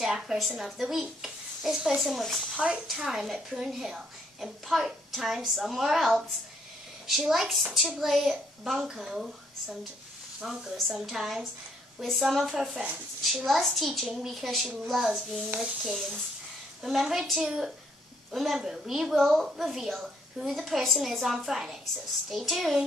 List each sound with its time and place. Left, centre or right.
0.0 s a woman's voice: centre
2.5 s a woman's voice: centre